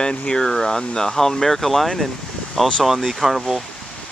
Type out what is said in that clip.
Been here on the Holland America Line and also on the Carnival.